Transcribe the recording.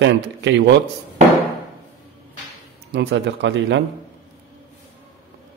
Send keywords. ننتظر قليلا.